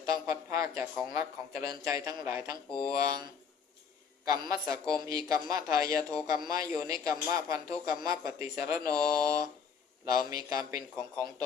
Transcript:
ต้องพลัดพรากจากของรักของเจริญใจทั้งหลายทั้งปวง Kammassakomhi kammadāyādo kammayoni kammabandhu kammapaṭisaraṇo. เรามีกรรมเป็นของของต